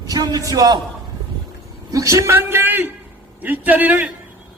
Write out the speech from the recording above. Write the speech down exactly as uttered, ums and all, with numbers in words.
기업 유치와 육십만 개의 일자리를.